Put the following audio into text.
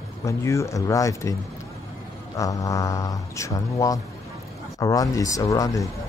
When you arrived in Tsuen Wan, around the.